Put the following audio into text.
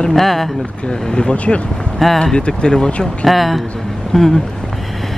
Les voitures. Détecter les voitures.